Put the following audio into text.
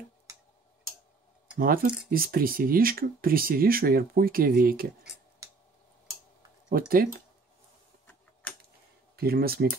Matot, jis prisirišo ir puikiai veikia. O taip, pirmas mygtukas.